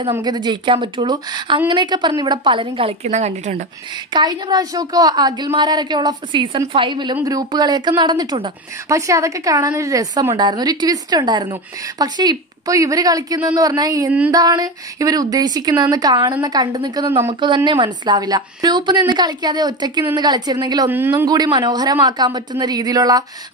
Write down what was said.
നമുക്കിത് ജയിക്കാൻ പറ്റുള്ളൂ, അങ്ങനെയൊക്കെ പറഞ്ഞ് ഇവിടെ പലരും കളിക്കുന്ന കണ്ടിട്ടുണ്ട്. കഴിഞ്ഞ പ്രാവശ്യമൊക്കെ അഖിൽമാരാരൊക്കെയുള്ള സീസൺ 5-ലും ഗ്രൂപ്പ് കളിയൊക്കെ നടന്നിട്ടുണ്ട്. പക്ഷെ അതൊക്കെ കാണാനൊരു രസമുണ്ടായിരുന്നു, ഒരു ട്വിസ്റ്റ് ഉണ്ടായിരുന്നു. പക്ഷെ ഇപ്പൊ ഇവര് കളിക്കുന്നതെന്ന് പറഞ്ഞാൽ എന്താണ് ഇവർ ഉദ്ദേശിക്കുന്നതെന്ന് കാണുന്ന കണ്ടു നിൽക്കുന്ന നമുക്ക് തന്നെ മനസ്സിലാവില്ല. ഗ്രൂപ്പ് നിന്ന് കളിക്കാതെ ഒറ്റയ്ക്ക് നിന്ന് കളിച്ചിരുന്നെങ്കിൽ ഒന്നും കൂടി മനോഹരമാക്കാൻ പറ്റുന്ന രീതിയിലുള്ള